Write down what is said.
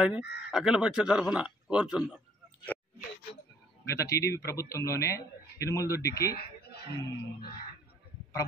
అఖిలపక్ష తరఫున కోరుతున్నాం. గత టీడీపీ ప్రభుత్వంలోనే ఎనుములదొడ్డికి.